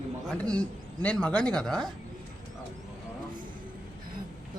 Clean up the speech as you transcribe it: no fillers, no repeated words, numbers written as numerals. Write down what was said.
అంటే నేను మగాడిని కదా.